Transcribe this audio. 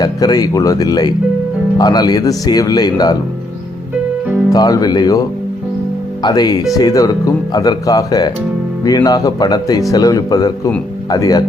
அக்கறை கொள்வதில்லை. ஆனால் எது செய்யவில்லை என்றாலும் தாழ்வில்லையோ அதை செய்தவருக்கும் அதற்காக வீணாக பணத்தை செலவழிப்பதற்கும் அதிக.